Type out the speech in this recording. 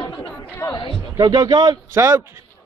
Go, go, go. It's out.